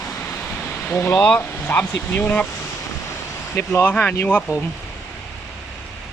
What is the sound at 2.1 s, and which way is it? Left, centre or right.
Speech, centre.